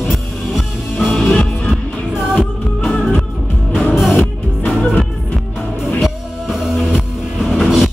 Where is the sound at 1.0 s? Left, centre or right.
Centre.